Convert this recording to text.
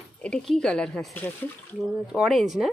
এটা কি কালার কাছে কাছে? অরেঞ্জ না?